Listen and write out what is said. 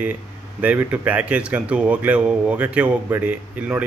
ದಯವಿಟ್ಟು ಪ್ಯಾಕೇಜ್ಗಂತೂ ಹೋಗೋಕ್ಕೆ ಹೋಗಬೇಡಿ. ಇಲ್ಲಿ ನೋಡಿ.